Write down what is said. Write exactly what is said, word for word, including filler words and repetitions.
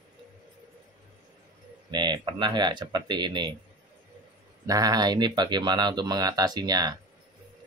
Nih, pernah nggak seperti ini? Nah, ini bagaimana untuk mengatasinya?